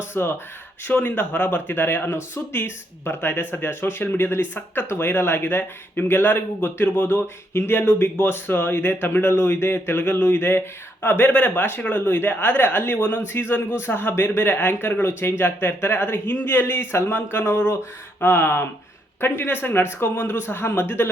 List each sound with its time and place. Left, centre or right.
0.1 s speech: left